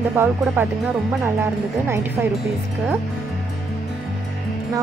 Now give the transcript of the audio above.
இந்த பவுல் கூட பார்த்திங்கன்னா ரொம்ப நல்லா இருந்தது 95 ருபீஸ்க்கு. நான்